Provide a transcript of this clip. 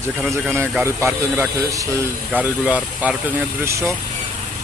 যেখানে যেখানে গাড়ি পার্কিং রাখে সেই গাড়িগুলার পার্কিংয়ের দৃশ্য।